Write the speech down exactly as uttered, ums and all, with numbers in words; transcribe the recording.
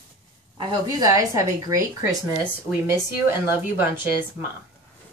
I hope you guys have a great Christmas. We miss you and love you bunches, Mom.